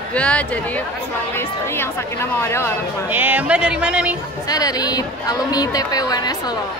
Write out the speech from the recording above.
Juga jadi suami istri yang sakinah mawaddah warahmah. Ya, Mbak dari mana nih? Saya dari alumni TP UNS Solo.